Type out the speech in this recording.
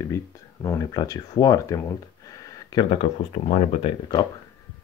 Nouă ne place foarte mult, chiar dacă a fost o mare bătaie de cap.